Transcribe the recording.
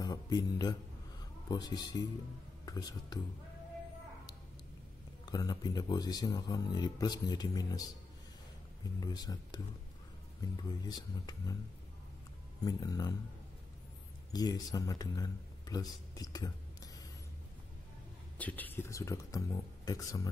Pindah posisi 21. Karena pindah posisi maka menjadi plus menjadi minus. Min 21 min 2Y sama dengan min 6, Y sama dengan plus 3. Jadi kita sudah ketemu X sama